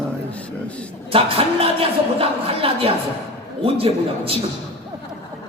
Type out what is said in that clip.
자, 갈라디아서 보자고. 갈라디아서. 언제 보냐고 지금.